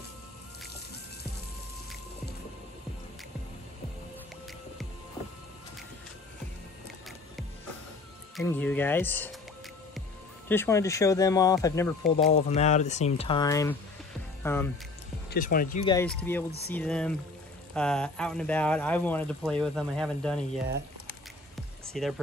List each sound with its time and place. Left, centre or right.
8.4 s speech: centre
10.5 s speech: centre
15.2 s speech: left; by 20.3 s centre
21.9 s speech: centre